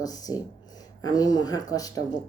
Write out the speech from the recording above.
করছি। আমি মহাকষ্ট ভোগ।